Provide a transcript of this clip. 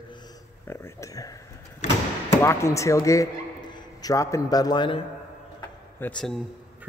Right there. Locking tailgate, drop-in bed liner. That's in